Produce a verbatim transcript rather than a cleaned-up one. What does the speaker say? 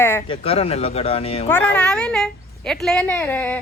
કે કરણને લગાડવાની. કરણ આવે ને એટલે એને.